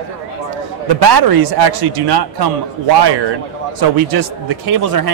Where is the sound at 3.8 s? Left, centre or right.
Right.